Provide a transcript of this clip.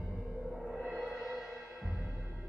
(no speech)